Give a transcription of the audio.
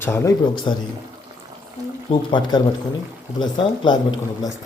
చాలు. ఇప్పుడు ఒకసారి ఊపు పట్టుకర పట్టుకొని ఉప్పులేస్తా, క్లాత్ పట్టుకొని ఉప్పులేస్తా.